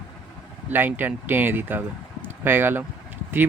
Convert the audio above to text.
লাইনটা টেনে দিতে হবে, হয়ে গেল।